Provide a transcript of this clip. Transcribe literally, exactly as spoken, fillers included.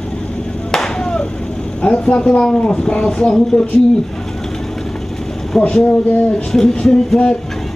A je odstartováno, z Pranoslavu točí Koševodě čtyři čtyřicet.